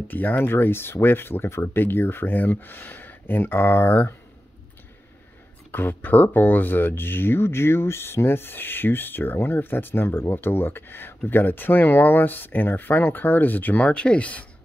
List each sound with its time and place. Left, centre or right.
0.1 s speech: left
5.7 s speech: left